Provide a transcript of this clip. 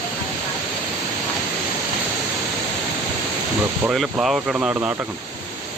നമ്മുടെ പുറകിലെ പ്ലാവൊക്കെ കിടന്ന അവിടെ നാട്ടൊക്കെ ഉണ്ട്.